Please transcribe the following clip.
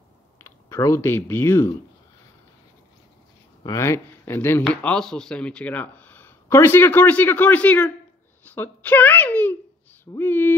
Pro debut. All right. And then he also sent me, check it out. Corey Seager, Corey Seager, Corey Seager. So shiny. Sweet.